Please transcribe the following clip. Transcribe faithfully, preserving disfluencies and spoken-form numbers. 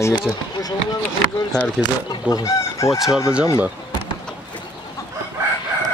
Geçen. Herkese dokun. Kova çıkartacağım da.